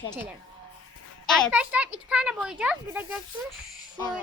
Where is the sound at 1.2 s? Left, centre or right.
Centre.